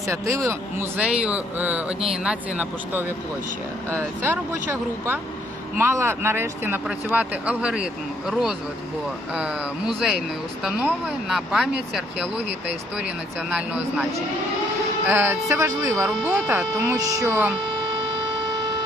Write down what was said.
Ініціативи музею однієї нації на Поштовій площі. Ця робоча група мала нарешті напрацювати алгоритм розвитку музейної установи на пам'ятці археології та історії національного значення. Це важлива робота, тому що